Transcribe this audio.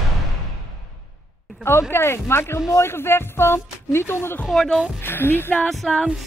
Oké, maak er een mooi gevecht van. Niet onder de gordel, niet naslaan.